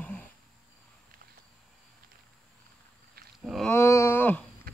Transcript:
Oh.